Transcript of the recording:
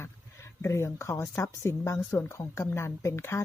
เรืองขอทรัพย์สินบางส่วนของกำนันเป็นค่า